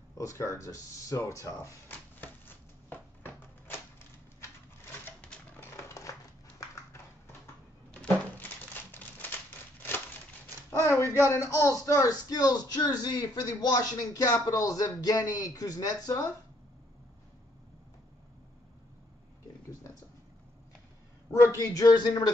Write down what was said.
Those cards are so tough. All right, we've got an All-Star Skills jersey for the Washington Capitals, Evgeny Kuznetsov. Evgeny Kuznetsov. Rookie jersey number